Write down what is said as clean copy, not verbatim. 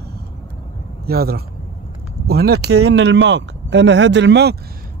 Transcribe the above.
يا درا. وهنا كاين الماء، أنا هذا الماء.